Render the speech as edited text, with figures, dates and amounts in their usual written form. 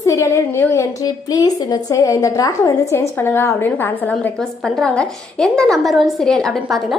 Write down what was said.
சீரியலில் new entry, please இந்த ட்ராக்கை வந்து சேஞ்ச் பண்ணுங்க அப்படின்னு ஃபேன்ஸ் எல்லாம் ரெக்வஸ்ட் பண்றாங்க. எந்த நம்பர் 1 சீரியல் அப்படின்னு பார்த்தீங்கன்னா